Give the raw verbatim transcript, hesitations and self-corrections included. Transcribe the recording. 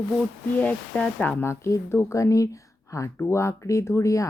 বর্তী একটা তামাকের দোকানের হাঁটু আঁকড়ে ধরে।